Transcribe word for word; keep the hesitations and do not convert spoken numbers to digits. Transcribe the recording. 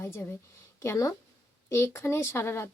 যাবে। কেন এখানে সারা রাত।